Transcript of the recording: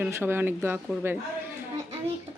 সবাই অনেক দোয়া করবেন। আমি।